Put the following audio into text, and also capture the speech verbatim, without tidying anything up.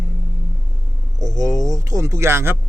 โอ้โหท่วมทุกอย่างครับ